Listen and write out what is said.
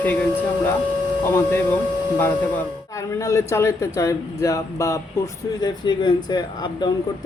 Frequency আমরা কমাতে এবং বাড়াতে পারবো। টার্মিনালে চালাতে চাই যা বা পুশ সুইচের frequency up down করতে।